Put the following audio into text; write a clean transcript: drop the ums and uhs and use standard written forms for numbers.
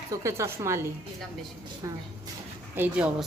চোখে চশমালি। হ্যাঁ, এই যে অবস্থা।